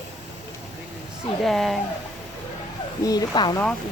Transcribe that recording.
สีแดง มีหรือเปล่าเนาะสี